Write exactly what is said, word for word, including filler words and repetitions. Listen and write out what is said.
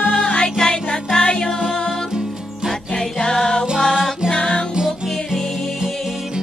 Ay kay tatayo at kay lawak ng bukirin.